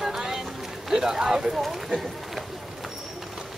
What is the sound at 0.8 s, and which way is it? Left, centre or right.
Speech, centre.